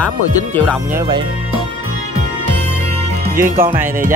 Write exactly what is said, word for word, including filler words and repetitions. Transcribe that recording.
Tám mười chín triệu đồng nha quý vị. Riêng con này thì giá.